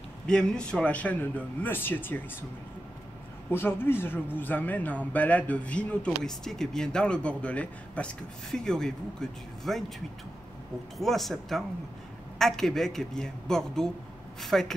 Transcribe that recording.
Bienvenue sur la chaîne de Monsieur Thierry Sommelier. Aujourd'hui, je vous amène en balade vino-touristique et bien dans le Bordelais parce que figurez-vous que du 28 août au 3 septembre, à Québec, et bien Bordeaux fête.